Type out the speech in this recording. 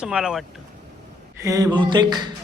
मला वाटतं. हे बहुतेक.